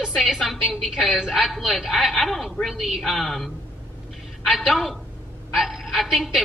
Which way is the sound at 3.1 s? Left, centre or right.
Centre.